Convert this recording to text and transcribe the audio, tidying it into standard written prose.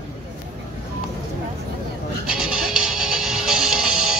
(no speech)